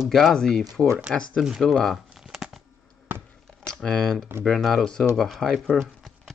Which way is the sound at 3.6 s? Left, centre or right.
Centre.